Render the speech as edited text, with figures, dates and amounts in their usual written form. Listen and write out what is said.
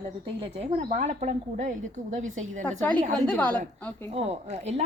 அல்லது தேயிலை செய்யும். ஆனால் வாழைப்பழம் கூட இதுக்கு உதவி செய்யுதுன்னு சொல்லி தக்காளிக்கு வந்து வாழை. அறிஞ்சிருக்கிறேன். ஓ, எல்லா.